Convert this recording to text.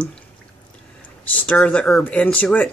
Stir the herb into it.